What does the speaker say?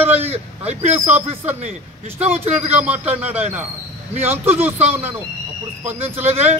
IPS ఆఫీసర్ని ఇష్టం వచ్చినట్టుగా మాట్లాడినాడు ఆయన. నీ అంతు చూస్తా ఉన్నాను, అప్పుడు స్పందించలేదే.